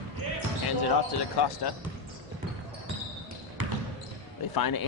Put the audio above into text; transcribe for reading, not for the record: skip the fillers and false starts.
Hands it off to DaCosta. They find